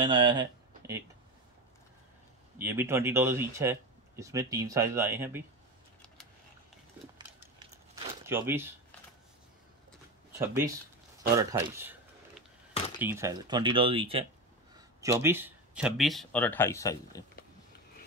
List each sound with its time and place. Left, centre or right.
0.0 s speech: centre
2.6 s speech: centre
7.2 s crumpling: centre
10.4 s speech: centre
11.2 s a sound: centre
13.0 s speech: centre